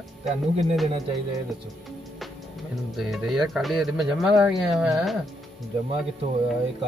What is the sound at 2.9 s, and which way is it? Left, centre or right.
Speech, centre.